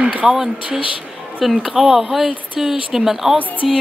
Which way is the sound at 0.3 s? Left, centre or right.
Centre.